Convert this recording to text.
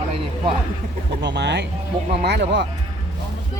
อะไรนี่พ่อ หมกหน่อไม้ หมกหน่อไม้เหรอพ่อ